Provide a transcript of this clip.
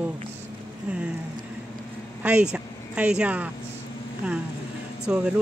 拍一下，拍一下，做个。